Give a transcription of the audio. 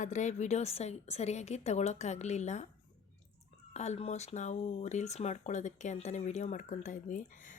ಆದರೆ ವಿಡಿಯೋಸ್ ಸರಿಯಾಗಿ ತಗೊಳಕ್ಕಾಗಲಿಲ್ಲ. ಆಲ್ಮೋಸ್ಟ್ ನಾವು ರೀಲ್ಸ್ ಮಾಡ್ಕೊಳ್ಳೋದಕ್ಕೆ ಅಂತಲೇ ವಿಡಿಯೋ ಮಾಡ್ಕೊತಾ ಇದ್ವಿ.